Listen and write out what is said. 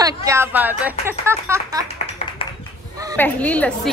क्या बात है। पहली लस्सी।